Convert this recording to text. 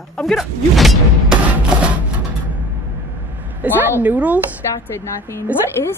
I'm going to, you. Is that noodles? That did nothing. Is that What is